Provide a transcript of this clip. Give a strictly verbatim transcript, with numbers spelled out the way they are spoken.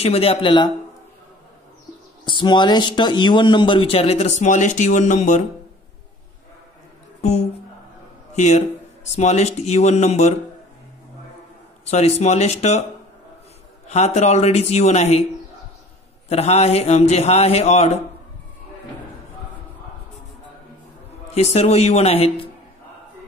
मध्ये आपल्याला smallest even number विचारले, तर smallest even number two here, smallest even number, sorry, smallest हा तर ऑलरेडीच इवन आहे, तर हा आहे, म्हणजे हा आहे ऑड, हे सर्व इवन आहेत.